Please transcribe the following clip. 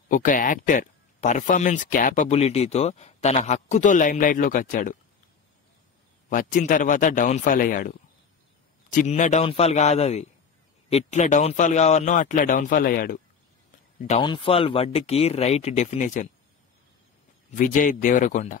ఒక actor performance క్యాపబిలిటీతో తన హక్కుతో lime లైట్లోకి వచ్చాడు. వచ్చిన తర్వాత డౌన్ఫాల్ అయ్యాడు. చిన్న డౌన్ఫాల్ కాదు అది, ఎట్లా డౌన్ఫాల్ కావాలనో అట్లా డౌన్ఫాల్ అయ్యాడు. Downfall వర్డ్కి right definition Vijay Devarakonda.